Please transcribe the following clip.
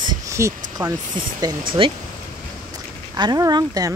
Hit consistently. I don't wrong them.